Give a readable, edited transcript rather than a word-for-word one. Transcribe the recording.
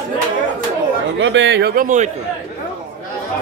Jogou bem, jogou muito.